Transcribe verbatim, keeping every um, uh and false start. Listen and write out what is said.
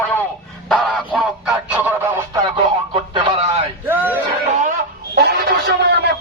তারা কোনো কার্যকর ব্যবস্থা গ্রহণ করতে পারে নাই। অল্প সময়ের মধ্যে।